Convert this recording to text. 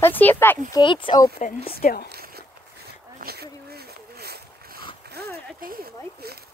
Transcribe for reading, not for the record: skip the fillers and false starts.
Let's see if that gate's open still. That'd be pretty weird if it is. No, I think it might be.